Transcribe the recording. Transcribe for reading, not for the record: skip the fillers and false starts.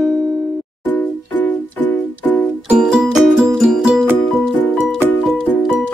(no speech)